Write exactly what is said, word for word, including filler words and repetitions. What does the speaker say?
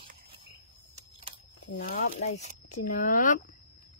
Chị nộp đây, chị nộp.